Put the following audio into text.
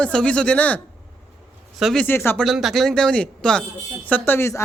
26 होते ना, 26 एक सापडला ना, टाकला नाही त्यामध्ये तो 27.